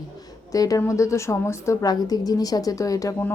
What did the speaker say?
তো এটার মধ্যে তো সমস্ত প্রাকৃতিক জিনিস আছে, তো এটা কোনো।